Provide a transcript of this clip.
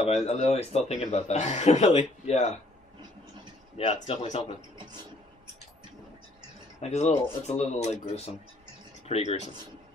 I'm literally still thinking about that. Really? Yeah. Yeah, it's definitely something. Like it's a little like gruesome. It's pretty gruesome.